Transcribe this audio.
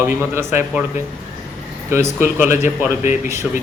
কওমি মাদ্রাসায় পড়বে, কেউ স্কুল কলেজে পড়বে, বিশ্ববিদ্যালয়।